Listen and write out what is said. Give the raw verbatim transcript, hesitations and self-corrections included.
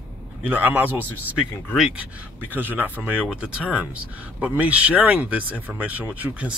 You know, I might as well be speaking Greek because you're not familiar with the terms. But me sharing this information with you can